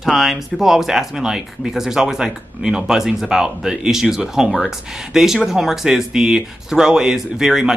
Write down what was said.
Times. People always ask me, like, because there's always like, you know, buzzings about the issues with Homeworx. The issue with Homeworx is the throw is very much